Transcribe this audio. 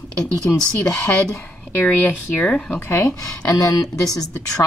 You can see the head area here, okay? And then this is the trunk.